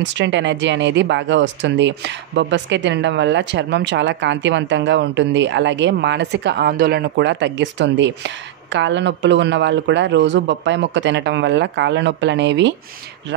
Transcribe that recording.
Instant energy అనేది బాగా వస్తుంది. బొబ్బస్కాయ తినడం వల్ల చర్మం చాలా కాంతివంతంగా ఉంటుంది. అలాగే మానసిక ఆందోళన కూడా తగ్గిస్తుంది. కాళ్ళ నొప్పులు ఉన్న వాళ్ళు కూడా రోజు బొప్పాయి ముక్క తినటం వల్ల కాళ్ళ నొప్పులు అనేవి.